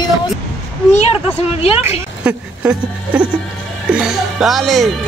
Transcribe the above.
Mierda, se me olvidó la primera. Dale.